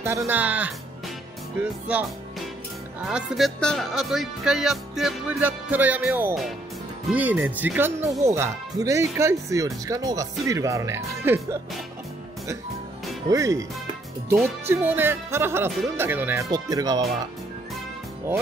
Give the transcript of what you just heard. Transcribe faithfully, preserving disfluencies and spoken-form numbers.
当たるな。くっそ。あー、滑った。あと一回やって無理だったらやめよう。いいね、時間の方が、プレイ回数より時間の方がスリルがあるね。おい、どっちもね、ハラハラするんだけどね、撮ってる側は。お。